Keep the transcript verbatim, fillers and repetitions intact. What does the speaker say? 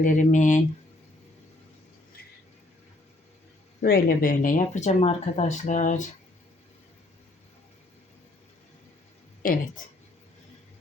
Lerimin böyle böyle yapacağım arkadaşlar. Evet.